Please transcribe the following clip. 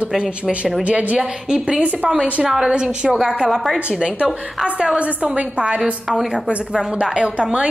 Pra gente mexer no dia a dia e principalmente na hora da gente jogar aquela partida. Então, as telas estão bem páreos, a única coisa que vai mudar é o tamanho.